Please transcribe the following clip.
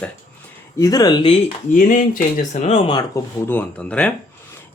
ಇದರಲ್ಲಿ ಏನೇನು ಚೇಂಜಸನ್ನು ನಾವು ಮಾಡ್ಕೋಬಹುದು ಅಂತಂದರೆ.